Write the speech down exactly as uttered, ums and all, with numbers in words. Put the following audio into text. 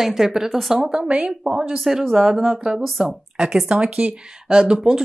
Da interpretação também pode ser usada na tradução. A questão é que, uh, do ponto